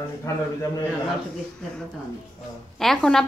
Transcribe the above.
ঠান্ডার ভিতরে আপনি এখন।